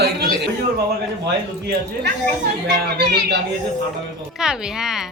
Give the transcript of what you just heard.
ওই যে ওর বাবার কাছে ভয়ে লুকিয়ে আছে, বেলুন টানিয়েছে, ফাটাবে তো। খাবে, হ্যাঁ।